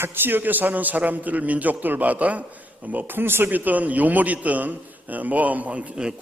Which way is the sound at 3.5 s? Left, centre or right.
Right.